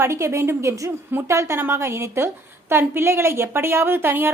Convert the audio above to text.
படிக்க வேண்டும் என்று முட்டாள்தனமாக நினைத்து தன் பிள்ளைகளை எப்படியாவது தனியார்.